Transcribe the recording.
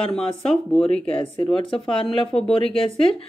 Mass of boric acid. What's the formula for boric acid?